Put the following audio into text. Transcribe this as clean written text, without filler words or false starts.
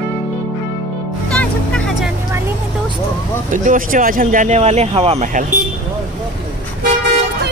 तो आज हम कहाँ जाने वाले हैं दोस्तों? तो दोस्तों आज हम जाने वाले हैं हवा महल।